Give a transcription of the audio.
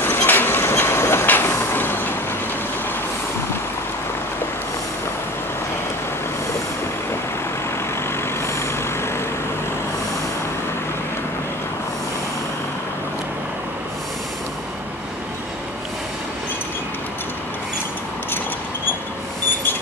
(no speech)